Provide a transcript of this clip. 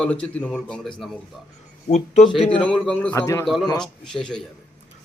হচ্ছে তৃণমূল কংগ্রেস নামক দল। উত্তর সেই তৃণমূল কংগ্রেস নামক দল শেষ হয়ে যাবে।